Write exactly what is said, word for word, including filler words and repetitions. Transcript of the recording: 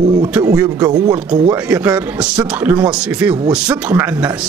ويبقى هو القوة. غير الصدق اللي نوصي فيه هو الصدق مع الناس.